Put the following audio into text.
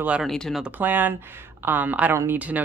I don't need to know the plan. I don't need to know